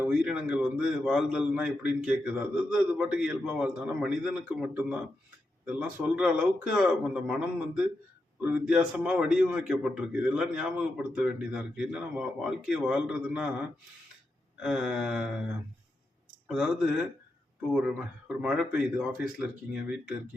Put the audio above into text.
உயிரினங்கள் வந்து வாழ்தல்னா எப்படின்னு கேட்குது. அது அது அது பாட்டுக்கு இயல்பாக வாழ்து. ஆனால் மனிதனுக்கு மட்டும்தான் இதெல்லாம் சொல்கிற அளவுக்கு அந்த மனம் வந்து ஒரு வித்தியாசமாக வடிவமைக்கப்பட்டிருக்கு. இதெல்லாம் ஞாபகப்படுத்த வேண்டியதாக இருக்குது. என்னென்னா வாழ்க்கையை வாழ்கிறதுனா, அதாவது இப்போ ஒரு மழை பெய்யுது, ஆஃபீஸில் இருக்கீங்க, வீட்டில் இருக்கீங்க.